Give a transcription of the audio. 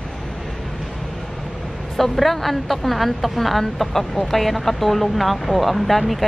Sobrang antok na antok na antok ako, kaya nakatulog na ako. Ang dami.